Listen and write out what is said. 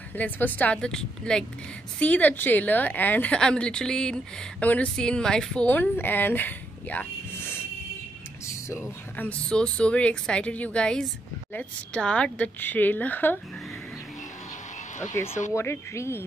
Let's first start the see the trailer, and I'm going to see in my phone, and yeah. So I'm so very excited, you guys. Let's start the trailer. Okay, so what it reads.